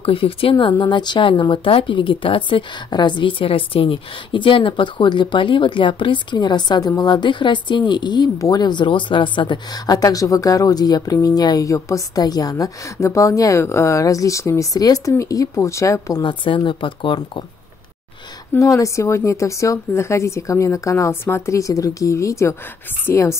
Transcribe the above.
Эффективна на начальном этапе вегетации развития растений. Идеально подходит для полива, для опрыскивания рассады молодых растений и более взрослой рассады. А также в огороде я применяю ее постоянно, дополняю различными средствами и получаю полноценную подкормку. Ну а на сегодня это все. Заходите ко мне на канал, смотрите другие видео. Всем